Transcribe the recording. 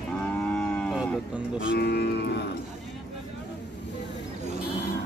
Адатан, досум.